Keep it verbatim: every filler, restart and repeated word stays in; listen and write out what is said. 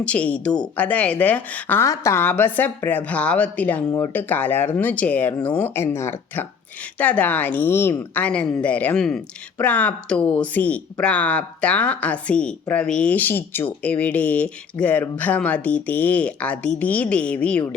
ചെയ്തു. അതായത് ആ താപസ പ്രഭാവത്തിൽ അങ്ങോട്ട് കലർന്നു ചേർന്നു എന്നർത്ഥം. തദാനീം അനന്തരം, പ്രാപ്തോസി പ്രാപ്ത അസി പ്രവേശിച്ചു. എവിടെ? ഗർഭമതിതേ അതിഥി ദേവിയുടെ.